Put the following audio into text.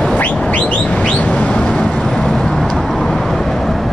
(no speech)